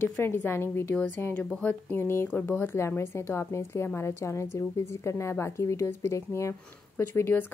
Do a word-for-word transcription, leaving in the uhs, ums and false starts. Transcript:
Different designing videos हैं जो बहुत यूनिक और बहुत ग्लैमरस हैं, तो आपने इसलिए हमारा चैनल ज़रूर विजिट करना है, बाकी वीडियोस भी देखनी है। कुछ वीडियोस।